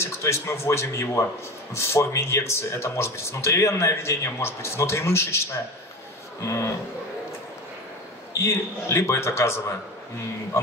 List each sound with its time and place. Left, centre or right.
0.0 s a man's voice: left
8.4 s a man's voice: left